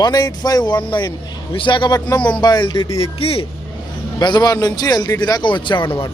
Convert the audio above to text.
18519 Visakhapatnam Mumbai LTT ఎక్కి బెజవాడ నుంచి LTT దాకా వచ్చామన్నమాట.